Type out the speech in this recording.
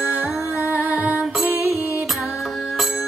Ram, Hey Ram.